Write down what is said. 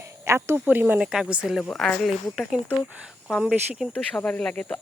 এত পরিমাণে কাগজের লেবু। আর লেবুটা কিন্তু কম বেশি কিন্তু সবারই লাগে। তো।